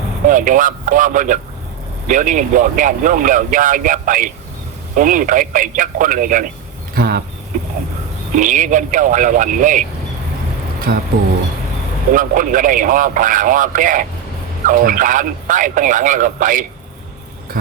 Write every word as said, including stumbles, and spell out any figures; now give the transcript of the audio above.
เออจะว่าพอบ่จะ เดี๋ยวนี้บอกญาติโยมแล้วอย่าอย่าไป ผมมีไผไปจักคนเลยนะนี่ ครับ หนีกันเจ้าอลวันเลย ครับปู่ บางคนก็ได้ห่อผ้าห่อแพร่ เขาสารใต้ตั้งหลังแล้วก็ไป